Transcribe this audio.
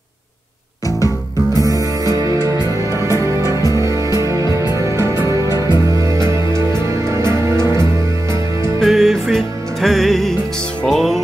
If it takes